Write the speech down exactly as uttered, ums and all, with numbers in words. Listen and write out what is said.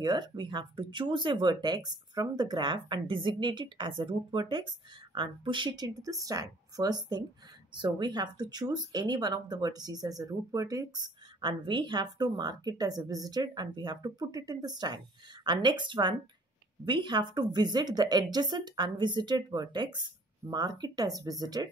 Here we have to choose a vertex from the graph and designate it as a root vertex and push it into the stack. First thing, so we have to choose any one of the vertices as a root vertex and we have to mark it as a visited and we have to put it in the stack. And next one, we have to visit the adjacent unvisited vertex, mark it as visited.